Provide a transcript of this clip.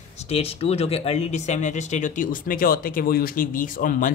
Stage 2 जो कि early disseminated stage होती है, उसमें क्या होता है कि वो यूजली वीक्स और मंथ्स।